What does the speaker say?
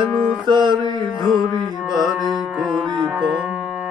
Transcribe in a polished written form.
তারে ধরিবারে করি পণ।